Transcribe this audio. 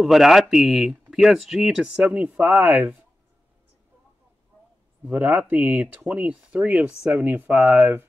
Verratti, PSG to 75. Verratti, 23 of 75.